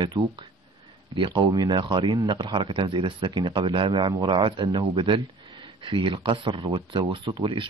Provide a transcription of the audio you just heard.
يأتوك لقوم آخرين، نقل حركة الهمزة إلى الساكن قبلها مع مراعاة أنه بدل فيه القصر والتوسط والإشباع.